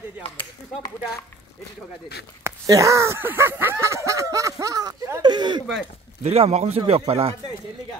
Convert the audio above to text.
Dirga makom se biok pala.